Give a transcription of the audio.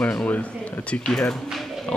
Went with a tiki head.